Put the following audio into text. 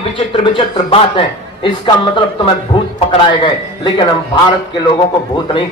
विचित्र विचित्र बातें, इसका मतलब तुम्हें भूत पकड़ाए गए। लेकिन हम भारत के लोगों को भूत नहीं।